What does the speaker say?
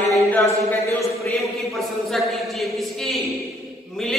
रहीमदास जी कहते हैं उस प्रेम की प्रशंसा कीजिए। किसकी?